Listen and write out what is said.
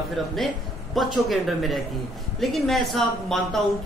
फिर अपने बच्चों के अंडर में रहती हैं। लेकिन मैं ऐसा मानता हूं।